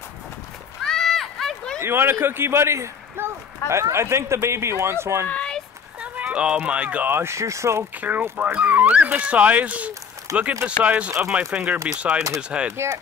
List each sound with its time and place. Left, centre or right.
0.8 s a sound: centre
1.8 s speech: right
5.3 s a sound: centre
5.9 s speech: centre
7.1 s speech: right
7.3 s speech: right
8.0 s speech: right
10.3 s speech: right
10.8 s speech: right
12.7 s speech: right